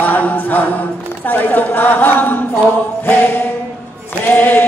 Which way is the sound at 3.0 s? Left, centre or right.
Left.